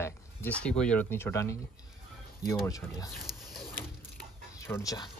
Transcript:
जिसकी कोई ज़रूरत नहीं छुटाने की, ये और छुट जा, छुट जा।